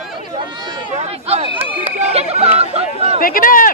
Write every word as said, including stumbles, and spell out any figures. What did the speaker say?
Pick it up.